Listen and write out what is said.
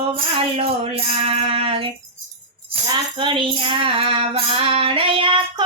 વાલો લાગે. લાકડિયા વાળ આખો.